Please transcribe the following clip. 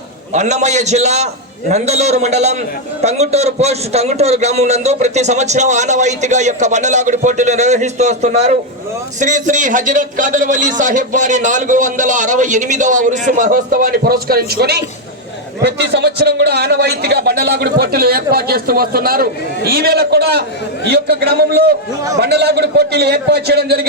అన్నమయ్య జిల్లా నందలూరు మండలం టంగుటూరు పోస్ట్ టంగుటూరు గ్రామం నందు ప్రతి సంవత్సరం ఆనవాయితీగా యొక్క బండలాగుడి పోటీలు నిర్వహిస్తూ వస్తున్నారు. శ్రీ శ్రీ హజరత్ ఖాదర్ వలీ సాహెబ్ వారి 468వ ఉరుసు మహోత్సవాన్ని పురస్కరించుకొని ప్రతి సంవత్సరం కూడా ఆనవాయితీగా బండలాగుడి పోటీలు ఏర్పాటు చేస్తూ వస్తున్నారు. ఈ వేళ కూడా ఈ యొక్క గ్రామంలో బండలాగుడి పోటీలు ఏర్పాటు చేయడం జరిగింది.